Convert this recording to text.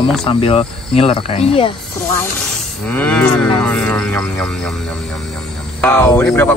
Ngomong sambil ngiler kayaknya. Iya, slice. Wow, ini berapa?